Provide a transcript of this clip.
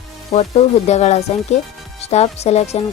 ಒಟ್ಟು ಹುದ್ದೆಗಳ ಸಂಖ್ಯೆ: ಸ್ಟಾಫ್ ಸೆಲೆಕ್ಷನ್.